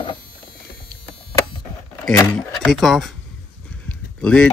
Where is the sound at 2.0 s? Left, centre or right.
Centre.